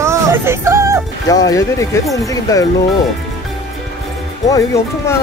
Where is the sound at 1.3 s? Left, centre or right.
Centre.